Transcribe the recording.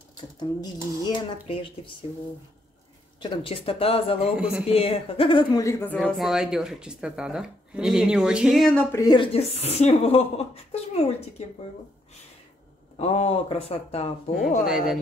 Как там гигиена прежде всего. Что там, чистота, залог успеха. Как этот мультик назывался? Молодежи чистота, да? Или не очень? Гигиена прежде всего. Это ж мультики было. О, красота, боже.